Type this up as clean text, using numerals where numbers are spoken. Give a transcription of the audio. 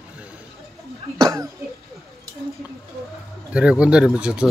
དེ་རིང་སྐུ་མདུན་རིན་པོ་ཆེ་གཙོས།